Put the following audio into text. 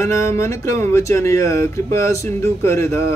मन क्रम वचन यह कृपा सिंधु कर।